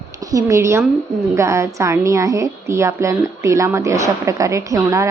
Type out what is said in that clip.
ही medium चाळणी आहे, ती आपल्या तेलामध्ये अशा प्रकारे ठेवणार.